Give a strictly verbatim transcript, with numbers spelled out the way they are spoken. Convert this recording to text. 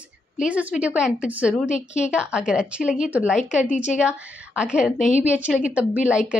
Please इस video को and तक ज़रूर देखिएगा। अगर अच्छी लगी तो लाइक कर दीजिएगा, अगर नहीं भी अच्छी लगी तब भी लाइक कर।